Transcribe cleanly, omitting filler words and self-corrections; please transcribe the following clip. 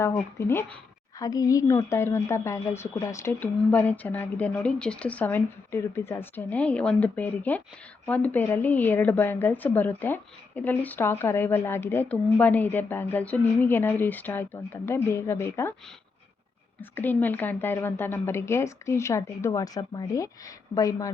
ಹೋಗ್ತೀನಿ. ಹಾಗೆ ಈಗ ನೋಡ್ತಾ ಇರುವಂಥ ಬ್ಯಾಂಗಲ್ಸು ಕೂಡ ಅಷ್ಟೇ ತುಂಬಾ ಚೆನ್ನಾಗಿದೆ ನೋಡಿ. ಜಸ್ಟ್ 750 ರುಪೀಸ್ ಅಷ್ಟೇ ಒಂದು ಪೇರಿಗೆ. ಒಂದು ಪೇರಲ್ಲಿ ಎರಡು ಬ್ಯಾಂಗಲ್ಸ್ ಬರುತ್ತೆ. ಇದರಲ್ಲಿ ಸ್ಟಾಕ್ ಅರೈವಲ್ ಆಗಿದೆ, ತುಂಬಾ ಇದೆ ಬ್ಯಾಂಗಲ್ಸು. ನಿಮಗೇನಾದರೂ ಇಷ್ಟ ಆಯಿತು ಅಂತಂದರೆ ಬೇಗ ಬೇಗ ಸ್ಕ್ರೀನ್ ಮೇಲೆ ಕಾಣ್ತಾ ಇರುವಂಥ ನಂಬರಿಗೆ ಸ್ಕ್ರೀನ್ಶಾಟ್ ತೆಗೆದು ವಾಟ್ಸಪ್ ಮಾಡಿ ಬೈ.